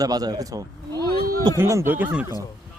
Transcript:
맞아요. 그쵸. 또 공간 넓게 쓰니까.